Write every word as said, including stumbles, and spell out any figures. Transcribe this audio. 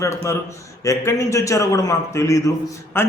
మాట్లాడుతున్నారు, ఎక్కడి నుంచి వచ్చారో కూడా మాకు తెలియదు అని.